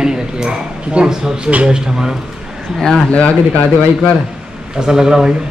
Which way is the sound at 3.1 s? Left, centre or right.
Left.